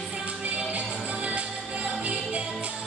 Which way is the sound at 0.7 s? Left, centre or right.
Right.